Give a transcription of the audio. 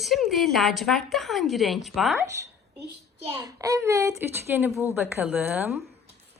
Şimdi lacivertte hangi renk var? Üçgen. Evet, üçgeni bul bakalım.